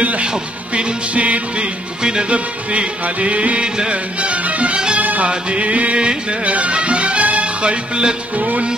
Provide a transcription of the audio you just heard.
الحب فين مشيتي وفين غبتي علينا علينا، خايف لا تكون.